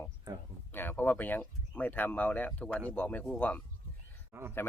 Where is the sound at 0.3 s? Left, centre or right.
Right.